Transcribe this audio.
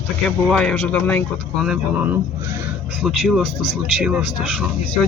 Таке буває, вже давненько такого не було. Ну, случилось, то случилось, то що. Сьогодні.